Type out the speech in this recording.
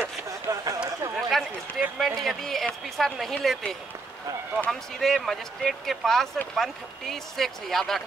Written statement यदि SP sir नहीं लेते हैं तो हम सीधे मजिस्ट्रेट के पास 156 याद रख।